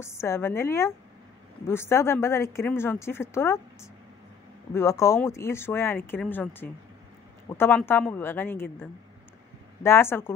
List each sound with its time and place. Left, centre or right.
0.0 s a woman's voice: centre
9.8 s a woman's voice: centre